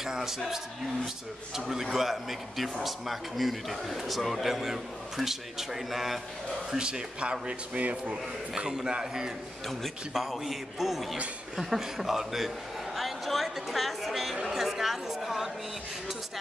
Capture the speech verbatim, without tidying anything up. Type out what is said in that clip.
Concepts to use to, to really go out and make a difference in my community. So definitely appreciate Trey Nine, appreciate Pyrex, man, for, for coming out here. Don't let the bald head fool you. All day. I enjoyed the class today because God has called me to establish.